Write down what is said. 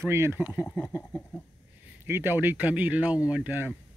Friend. He thought he'd come eat along one time.